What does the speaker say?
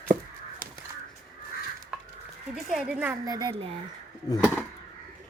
ഇത് കേട് നല്ലതല്ലേ? ഉം.